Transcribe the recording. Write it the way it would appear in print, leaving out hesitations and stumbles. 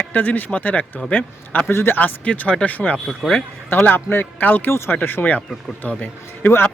একটা জিনিস মাথায় রাখতে হবে, আপনি যদি আজকে 6টার সময় আপলোড করেন তাহলে আপনার কালকেও 6টার সময় আপলোড করতে হবে। এবং